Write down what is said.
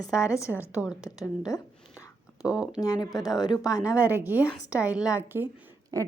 പഞ്ചസാര ചേർത്ത് കൊടുത്തിട്ടുണ്ട്. അപ്പോൾ ഞാനിപ്പോൾ ഇതാ ഒരു പന വരകിയ സ്റ്റൈലിലാക്കി.